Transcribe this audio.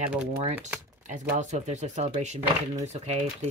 Have a warrant as well, so if there's a celebration breaking loose, okay, please.